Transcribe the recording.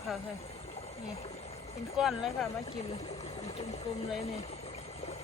ค่ะ นี่ เป็นก้อนเลยค่ะ มากิน เป็นจุ่มๆ เลยนี่